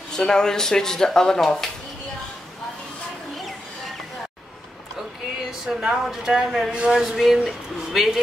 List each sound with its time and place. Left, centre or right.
0.1 s speech: centre
5.7 s speech: centre